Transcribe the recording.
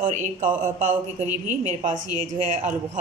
और एक पाव के करीब ही मेरे पास ये जो है आलू बुखारा।